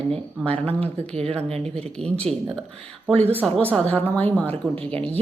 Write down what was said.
തന്നെ മരണങ്ങൾക്ക് കീഴടങ്ങേണ്ടി വരികയും ചെയ്യുന്നത്. അപ്പോൾ ഇത് സർവ്വസാധാരണമായി മാറിക്കൊണ്ടിരിക്കുകയാണ്. ഈ